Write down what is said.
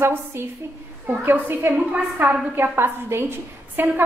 O Cif, porque o Cif é muito mais caro do que a pasta de dente, sendo que